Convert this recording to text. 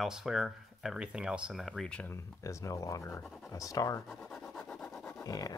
Elsewhere, everything else in that region is no longer a star. And